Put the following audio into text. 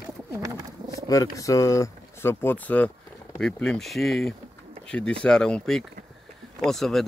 Sper să pot să îi plimb și diseară un pic. O să vedem.